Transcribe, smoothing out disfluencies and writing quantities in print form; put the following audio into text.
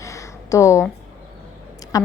তো।